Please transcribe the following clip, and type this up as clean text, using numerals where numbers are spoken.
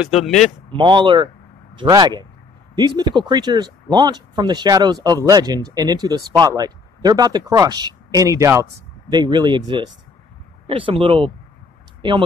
The Mythmauler Dragon. These mythical creatures launch from the shadows of legend and into the spotlight. They're about to crush any doubts they really exist. There's some little, they almost